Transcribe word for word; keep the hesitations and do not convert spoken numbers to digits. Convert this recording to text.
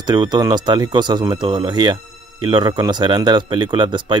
Tributos nostálgicos a su metodología, y lo reconocerán de las películas de Spider.